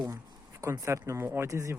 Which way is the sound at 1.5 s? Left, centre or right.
Right.